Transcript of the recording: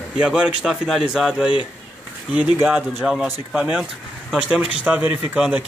E agora que está finalizado aí e ligado já o nosso equipamento, nós temos que estar verificando aqui.